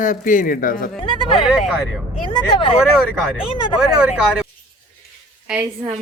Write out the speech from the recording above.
Happy ആയിട്ടാ. ഒരേ കാര്യം, ഒരേ ഒരു കാര്യം, ഒരേ ഒരു കാര്യം.